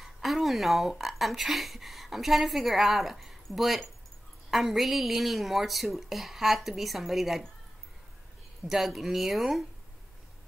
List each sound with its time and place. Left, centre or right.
0.0 s a woman's voice: centre
8.6 s a woman's voice: centre